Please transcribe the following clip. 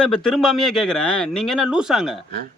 இப்ப திரும்பாமையே கேக்குறேன், நீங்க என்ன லூசாங்க?